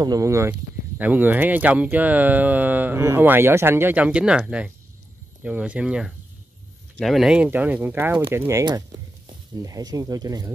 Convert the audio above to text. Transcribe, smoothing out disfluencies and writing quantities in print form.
Không được mọi người. Tại mọi người thấy ở trong chứ ở ngoài vỏ xanh chứ ở trong chín à. Đây cho mọi người xem nha. Nãy mình thấy chỗ này con cá ở trên nhảy rồi. Mình để xuống chỗ này thử.